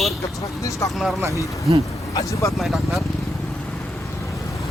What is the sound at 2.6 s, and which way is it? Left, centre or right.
Speech, centre.